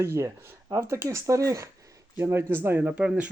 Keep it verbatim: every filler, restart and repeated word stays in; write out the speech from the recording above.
Є. А в таких старих, я навіть не знаю, напевне, що.